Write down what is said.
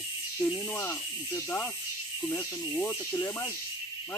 Termina um pedaço, começa no outro, aquele é mais.